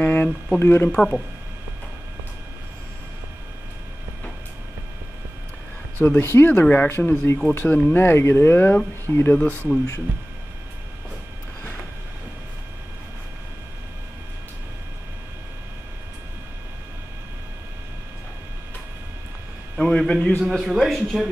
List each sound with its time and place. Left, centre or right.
0.0 s a sound: left
0.6 s speech: left
0.8 s a man's voice: centre
5.9 s speech: left
19.8 s a man's voice: centre